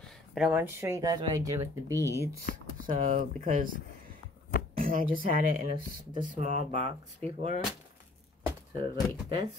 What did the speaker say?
But I want to show you guys what I did with the beads. So, because I just had it in the small box before. So it was like this.